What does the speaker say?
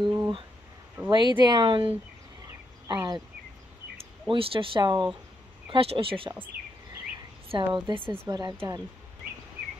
Lay down oyster shell, crushed oyster shells. So this is what I've done.